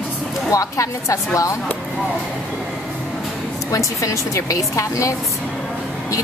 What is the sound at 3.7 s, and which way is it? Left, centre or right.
A woman's voice, left.